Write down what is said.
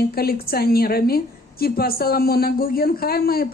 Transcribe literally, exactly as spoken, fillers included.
Коллекционерами типа Соломона Гуггенхайма.